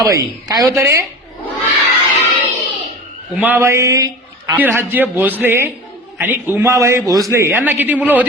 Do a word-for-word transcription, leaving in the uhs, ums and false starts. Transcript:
बाई. काय होतं रे? उमाबाई राज्य भोसले आणि उमाबाई भोसले यांना किती मुलं होती?